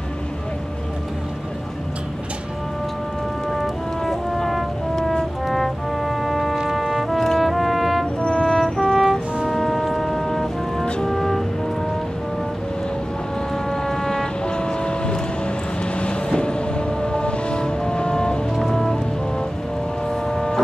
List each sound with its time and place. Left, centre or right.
4.0 s music: centre
5.5 s brass instrument: centre
6.7 s music: centre
7.2 s brass instrument: centre
8.2 s music: left
8.5 s brass instrument: centre
9.5 s music: centre
13.7 s vehicle: centre
16.3 s music: left
18.6 s music: centre
20.1 s a sound: centre